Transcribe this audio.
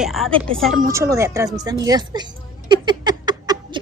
Ha de pesar mucho lo de atrás, mis amigas.